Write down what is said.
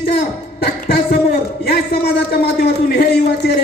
तख्तासमोर या समाजाच्या माध्यमातून हे युवा चेहरे.